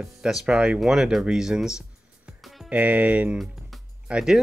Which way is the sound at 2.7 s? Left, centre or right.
Centre.